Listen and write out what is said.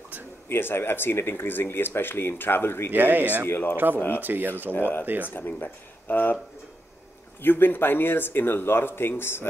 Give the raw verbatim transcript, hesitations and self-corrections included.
Yes, I've, I've seen it increasingly, especially in travel retail. You Yeah, yeah. see a lot of uh, Travel retail, yeah, there's a lot there. uh, This coming back. Uh, you've been pioneers in a lot of things.